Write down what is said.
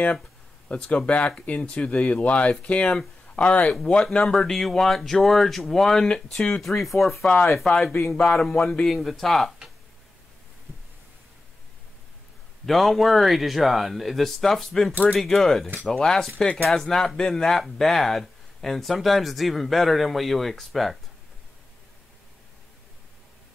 Let's go back into the live cam. All right, what number do you want, George? 1, 2, 3, 4, 5. 5 being bottom, 1 being the top. Don't worry, Dejan. The stuff's been pretty good. The last pick has not been that bad, and sometimes it's even better than what you expect.